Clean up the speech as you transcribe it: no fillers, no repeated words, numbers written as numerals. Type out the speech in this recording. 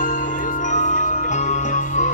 Aí eu só preciso que alguém aceite.